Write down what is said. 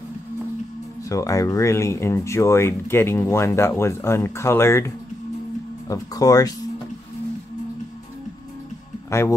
So I really enjoyed getting one that was uncolored. Of course, I will